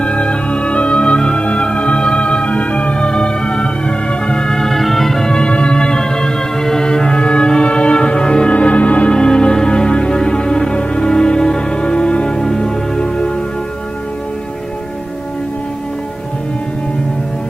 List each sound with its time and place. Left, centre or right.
0.0 s music: left